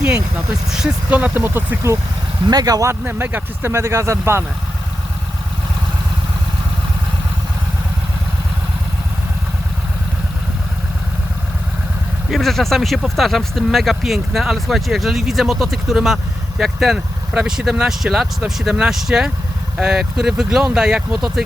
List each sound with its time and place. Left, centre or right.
0.7 s speech: centre; by 1.9 s right
2.5 s speech: right
3.0 s speech: right
12.3 s speech: centre